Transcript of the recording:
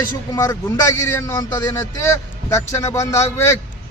ಶಿವಕುಮಾರ್ ಗುಂಡಾಗಿರಿ ಅನ್ನುವಂಥದ್ದು ಏನೈತಿ, ತಕ್ಷಣ ಬಂದ್ ಆಗ್ಬೇಕು.